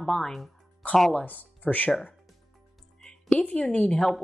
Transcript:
Buying, call us for sure. If you need help